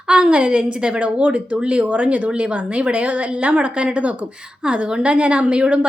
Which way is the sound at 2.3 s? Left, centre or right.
Right.